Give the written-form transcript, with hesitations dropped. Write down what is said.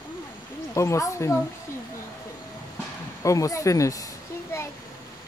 Oh my goodness. How Almost finished. long she's eating? Almost finished. She's like.